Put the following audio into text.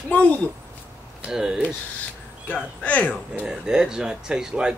Smoother. This. Goddamn. Yeah, that junk tastes like.